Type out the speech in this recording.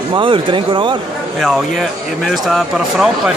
Maður, drengur hann var. Já, ég mér finnst það bara frábært.